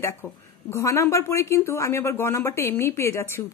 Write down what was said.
দেখো ঘ নাম্বার পরে কিন্তু আমি আবার গ নাম্বারটা এমনিই পেয়ে যাচ্ছি।